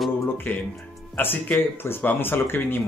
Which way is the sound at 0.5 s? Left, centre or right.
Left.